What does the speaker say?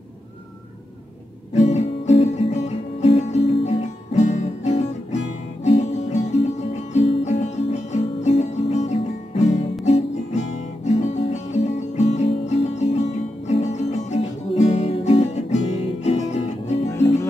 (no speech)